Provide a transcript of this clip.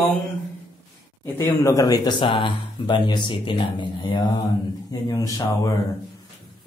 Ito yung lugar dito sa Banyo City namin. Ayun. Yan yung shower.